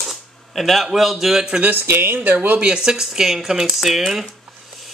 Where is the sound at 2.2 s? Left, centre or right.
Right.